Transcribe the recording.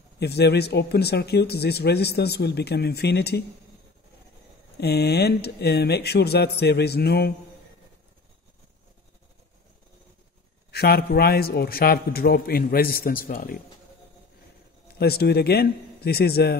If there is open circuit, this resistance will become infinity. And make sure that there is no sharp rise or sharp drop in resistance value. Let's do it again. This is a